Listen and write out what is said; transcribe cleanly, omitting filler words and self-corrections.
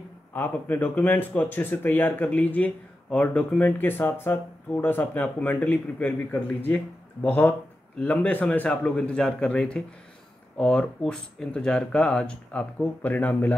आप अपने डॉक्यूमेंट्स को अच्छे से तैयार कर लीजिए और डॉक्यूमेंट के साथ साथ थोड़ा सा अपने आप को मेंटली प्रिपेयर भी कर लीजिए। बहुत लंबे समय से आप लोग इंतज़ार कर रहे थे और उस इंतज़ार का आज आपको परिणाम मिला।